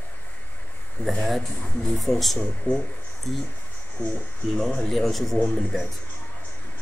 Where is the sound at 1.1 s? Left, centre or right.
Centre.